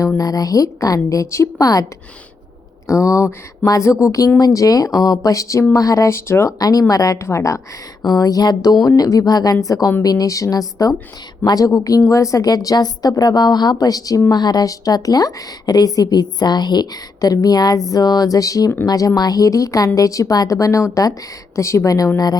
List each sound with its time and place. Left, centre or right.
0.2 s a woman's voice: left
6.6 s a woman's voice: left
8.0 s a woman's voice: left